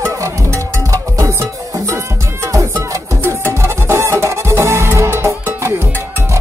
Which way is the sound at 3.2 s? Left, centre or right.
Right.